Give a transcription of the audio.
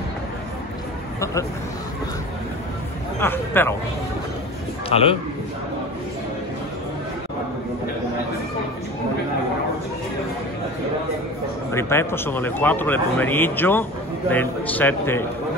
Ah, però. Allora. Ripeto, sono le 4 del pomeriggio del 7.